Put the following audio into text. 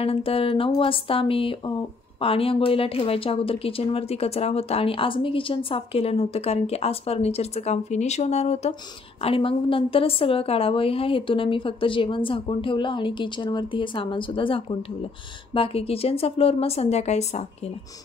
त्यानंतर 9 वाजता मी पाणी आंघोळीला ठेवायच्या अगोदर किचनवरती कचरा होता आणि आज मी किचन साफ केलं नव्हतं, कारण की आज फर्निचरचं काम फिनिश होणार होतं आणि मग नंतरच सगळं काढावं ह्या हेतूनं मी फक्त जेवण झाकून ठेवलं आणि किचनवरती हे सामानसुद्धा झाकून ठेवलं. बाकी किचनचा फ्लोअर मग संध्याकाळी साफ केला.